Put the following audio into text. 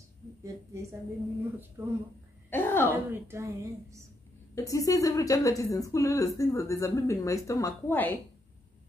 That there's a baby in your stomach. Oh. Every time, yes. But he says every time that he's in school, he always thinks that there's a baby in my stomach. Why?